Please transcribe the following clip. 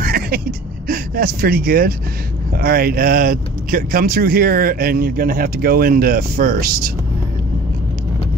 Right. That's pretty good. All right, come through here, and you're going to have to go into first.